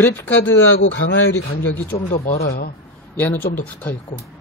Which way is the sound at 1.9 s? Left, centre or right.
Left.